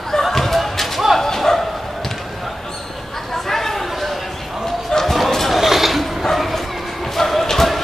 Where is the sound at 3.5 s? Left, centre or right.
Centre.